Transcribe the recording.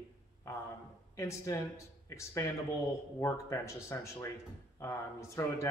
instant expandable workbench, essentially. You throw it down.